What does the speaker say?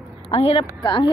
Ang hirap.